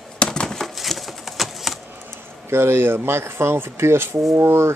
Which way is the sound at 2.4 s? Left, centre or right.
Right.